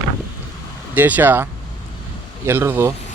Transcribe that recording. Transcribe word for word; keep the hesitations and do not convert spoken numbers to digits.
ದೇಶ ಎಲ್ರದು.